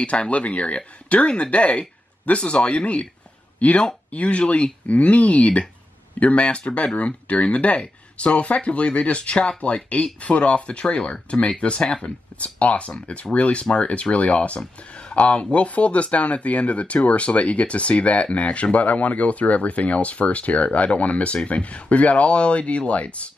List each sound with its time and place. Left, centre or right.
0.0 s speech: left